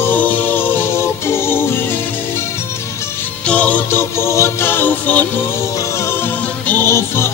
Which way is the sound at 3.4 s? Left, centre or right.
Centre.